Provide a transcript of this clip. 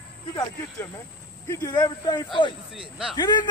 You got to get there, man. He did everything for you. I need to see it now. Get in there.